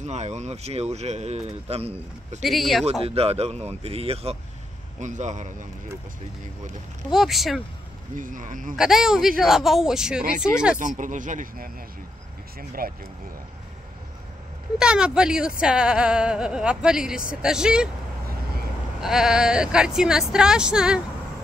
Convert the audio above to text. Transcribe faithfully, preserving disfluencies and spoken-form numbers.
Знаю, он вообще уже э, там последние Переехал. Годы, да, давно он переехал. Он за городом жил последние годы. В общем, Не знаю, ну, когда я увидела воочию весь ужас, братья его там продолжались, наверное, жить. Их семь братьев было. Ну, там обвалился, э, обвалились этажи, э, картина страшная.